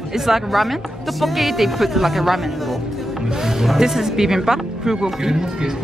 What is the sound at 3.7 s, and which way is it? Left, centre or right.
Speech, centre.